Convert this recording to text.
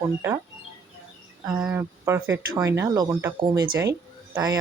লবণটা পারফেক্ট হয় না, লবণটা কমে যায়। তাই।